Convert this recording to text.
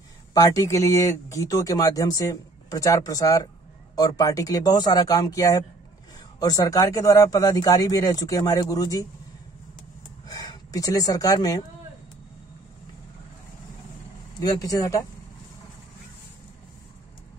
Party के लिए गीतों के माध्यम से प्रचार प्रसार और पार्टी के लिए बहुत सारा काम किया है और सरकार के द्वारा पदाधिकारी भी रह चुके हैं हमारे गुरुजी। पिछले सरकार में, पीछे हटा।